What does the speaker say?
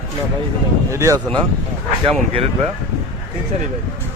না ভাই, এটি আছে না? কেমন ক্যারেট ভাইয়া? 3-4 ভাই।